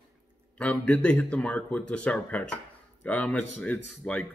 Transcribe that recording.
Did they hit the mark with the Sour Patch? It's like